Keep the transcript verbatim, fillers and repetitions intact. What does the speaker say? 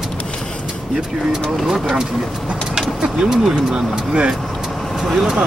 Hier heb je weer nog nooit brand hier. Hier moet nooit geen brand. Nee. Dat is wel heel apart.